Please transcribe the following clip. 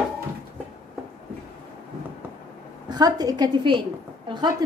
خط الكتفين، الخط.